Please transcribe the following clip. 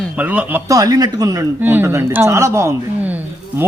మళ్ళీ మొత్తం అల్లినట్టుగా ఉంటదండి, చాలా బాగుంది.